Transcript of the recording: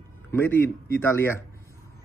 Made in Italia.